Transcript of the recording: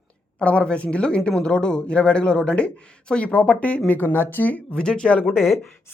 పడమర ఫేసింగ్ ఇల్లు, ఇంటి ముందు రోడ్డు 20 అడుగుల రోడ్డు అండి. సో ఈ ప్రాపర్టీ మీకు నచ్చి విజిట్ చేయాలనుకుంటే